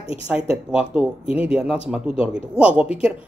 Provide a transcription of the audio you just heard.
Excited waktu ini di announce sama Tudor gitu. Wah, gue pikir.